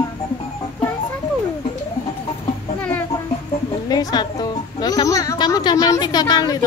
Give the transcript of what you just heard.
Kurang satu loh. Mana kurang satu? Ini satu. Loh, kamu udah main 3 kali.